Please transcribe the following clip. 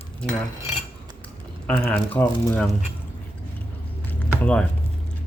นะ อาหารคลองเมือง อร่อย